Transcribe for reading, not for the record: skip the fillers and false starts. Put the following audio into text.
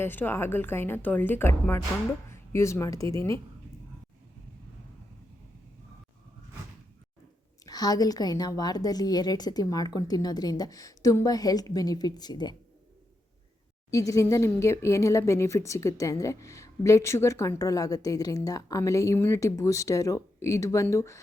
ಅಷ್ಟು ಹಾಗಲಕಾಯಿನ ತೊಳೆದು ಕಟ್ ಮಾಡಿಕೊಂಡು ಯೂಸ್ ಮಾಡ್ತಿದ್ದೀನಿ. ಹಾಗಲಕಾಯಿನ ವಾರದಲ್ಲಿ 2 ಸತಿ ಮಾಡ್ಕೊಂಡು ತಿನ್ನೋದ್ರಿಂದ ತುಂಬ ಹೆಲ್ತ್ ಬೆನಿಫಿಟ್ಸ್ ಇದೆ. ಇದರಿಂದ ನಿಮಗೆ ಏನೆಲ್ಲ ಬೆನಿಫಿಟ್ ಸಿಗುತ್ತೆ ಅಂದರೆ, blood sugar control ಆಗುತ್ತೆ ಇದರಿಂದ. ಆಮೇಲೆ ಇಮ್ಯುನಿಟಿ ಬೂಸ್ಟರು ಇದು ಬಂದು.